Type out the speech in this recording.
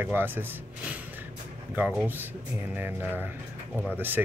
Glasses, goggles, and then all other